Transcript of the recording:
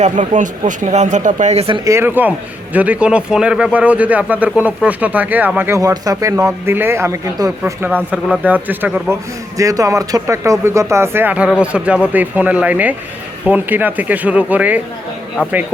আপনার কোন প্রশ্নের আনসারটা পেয়ে গেছেন। এরকম যদি কোনো ফোনের ব্যাপারেও যদি আপনাদের কোনো প্রশ্ন থাকে, আমাকে হোয়াটসঅ্যাপে নক দিলে আমি কিন্তু ওই প্রশ্নের আনসারগুলো দেওয়ার চেষ্টা করব। যেহেতু আমার ছোট্ট একটা অভিজ্ঞতা আছে 18 বছর যাবত এই ফোনের লাইনে, ফোন কিনা থেকে শুরু করে আপনি।